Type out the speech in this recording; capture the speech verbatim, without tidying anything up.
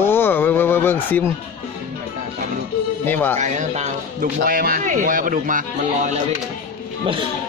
เบิ่งเบิ่งเบิ่งซิม นี่ว่ะ ดุกบอยมาบอยเอาปลาดุกมา มันลอยแล้วพี่